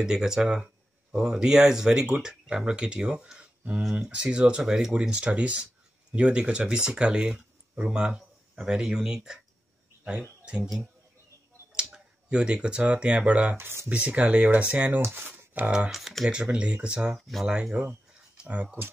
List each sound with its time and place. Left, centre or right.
0.0 s speech: centre
10.4 s speech: centre
11.9 s speech: centre
13.6 s speech: right
13.8 s speech: right
15.1 s speech: right
15.9 s speech: centre
16.3 s speech: centre